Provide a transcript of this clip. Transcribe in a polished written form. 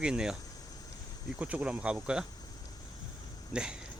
여기 있네요. 입구 쪽으로 한번 가볼까요? 네.